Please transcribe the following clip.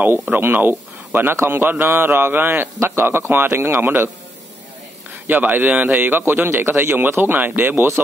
Rụng nụ và nó không có ra cái tất cả các hoa trên cái ngồng nó được. Do vậy thì các cô chú anh chị có thể dùng cái thuốc này để bổ sung.